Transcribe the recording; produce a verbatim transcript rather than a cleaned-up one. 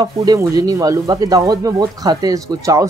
Food है मुझे नहीं मालूम, बाकी दाहोद में बहुत खाते हैं इसको चाव।